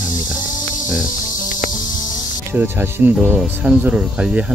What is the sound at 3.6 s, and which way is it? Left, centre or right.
Speech, right.